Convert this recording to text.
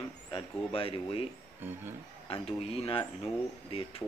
That go by the way? And do ye not know their